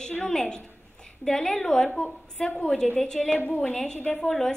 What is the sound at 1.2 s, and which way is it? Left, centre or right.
A woman's voice, centre.